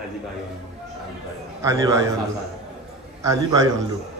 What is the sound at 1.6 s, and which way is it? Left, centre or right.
Speech, centre.